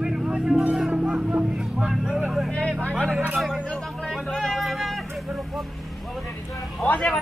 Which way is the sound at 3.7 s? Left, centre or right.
Centre.